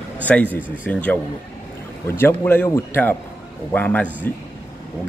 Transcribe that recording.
Sizes ez'enjawulo. Ojja kugulayo butaapu obw'amazzi.